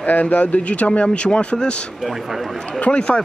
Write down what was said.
And did you tell me how much you want for this? 2,500.